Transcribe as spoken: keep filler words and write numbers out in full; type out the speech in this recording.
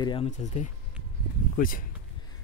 Area में चलते कुछ।